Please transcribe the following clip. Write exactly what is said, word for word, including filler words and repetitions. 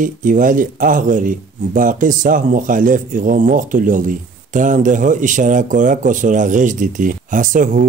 ایوالی اف غیری باقی سف مخالف ایغو موختو لوڑی۔ تان دیہو اشارہ کوراکو سورا غیچ دیتی۔ ہسے ہو۔